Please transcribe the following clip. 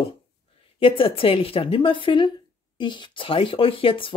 Jetzt erzähle ich da nimmer viel. Ich zeige euch jetzt,